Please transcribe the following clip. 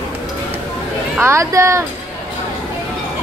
Ada.